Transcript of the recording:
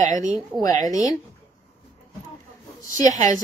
واعرين واعرين، شي حاجة.